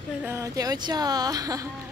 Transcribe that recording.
Bây giờ chị ơi cho.